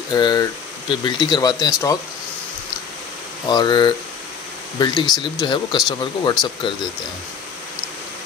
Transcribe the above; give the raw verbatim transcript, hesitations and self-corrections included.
पे बिल्टी करवाते हैं स्टॉक और बिल्टी की स्लिप जो है वो कस्टमर को व्हाट्सअप कर देते हैं।